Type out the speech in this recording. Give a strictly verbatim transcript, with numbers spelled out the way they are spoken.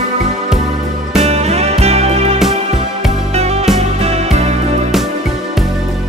(no speech)